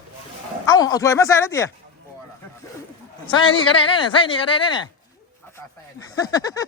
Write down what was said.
เอาถ้วยมาใส่แล้วเตี๋ย ใส่นี่ก็ได้แน่ๆใส่นี่ก็ได้แน่ๆ